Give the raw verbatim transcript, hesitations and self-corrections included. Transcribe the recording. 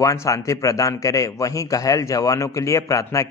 भगवान शांति प्रदान करे। वहीं घायल जवानों के लिए प्रार्थना।